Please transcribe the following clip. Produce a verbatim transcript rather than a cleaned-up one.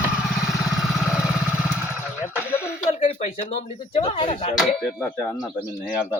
એમ તો કીધું ઉતાવળ કરી, પૈસા નોમ લીધું ચેવા આયા. પૈસા તો કેટલા છે આના તમે નહીં હાલતા.